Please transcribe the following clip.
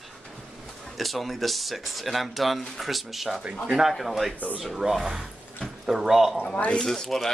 It's only the 6th, and I'm done Christmas shopping. You're not gonna like those. They're raw. They're raw almonds. Is this what I